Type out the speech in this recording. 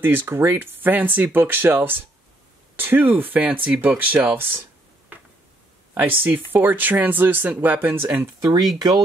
These great fancy bookshelves. 2 fancy bookshelves. I see 4 translucent weapons and 3 gold.